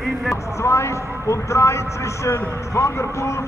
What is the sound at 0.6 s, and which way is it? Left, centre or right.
Speech, left.